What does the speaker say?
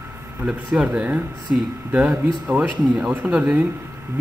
و لە پرسیاردایە 30، 10، 20، ئەوەش نییە. ئەوە چۆن دەردێنین؟